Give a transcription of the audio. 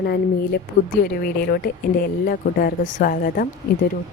മീയിലെ പുതിയൊരു വീഡിയോയിലോട്ട് എന്റെ എല്ലാ കൂട്ടുകാർക്കും സ്വാഗതം. ഇതൊരു